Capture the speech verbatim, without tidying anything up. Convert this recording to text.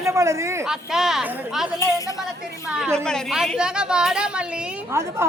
என்ன மலரு? அக்கா, அதெல்லாம் என்ன மலர் தெரியுமா? அதுதாங்க வாடாமல்லி. அதுவா?